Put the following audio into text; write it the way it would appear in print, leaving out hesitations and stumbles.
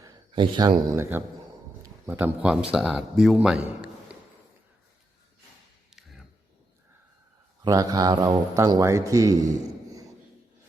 ให้ช่างนะครับ มาทำความสะอาดบิ้วใหม่ ราคาเราตั้งไว้ที่